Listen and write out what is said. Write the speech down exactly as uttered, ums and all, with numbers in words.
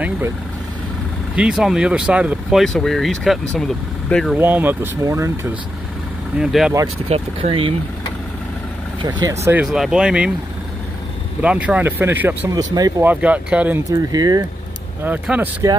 But he's on the other side of the place over here. He's cutting some of the bigger walnut this morning because, you know, Dad likes to cut the cream, which I can't say as I blame him. But I'm trying to finish up some of this maple I've got cut in through here. Uh, kind of scattered.